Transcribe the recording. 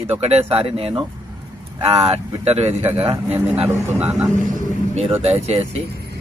ఇది ఒకటేసారి నేను ట్విట్టర్ వేదికగా నేను నిన్ను అడుగుతున్నాను, మీరు దయచేసి.